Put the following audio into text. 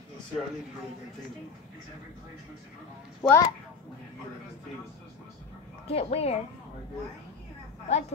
Sarah, I need to get at that table. What? I need to get at that table. Get where? Right there. What?